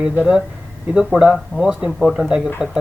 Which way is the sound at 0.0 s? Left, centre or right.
Centre.